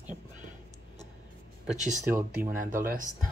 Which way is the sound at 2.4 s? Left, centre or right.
Right.